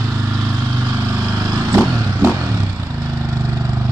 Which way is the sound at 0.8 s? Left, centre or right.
Right.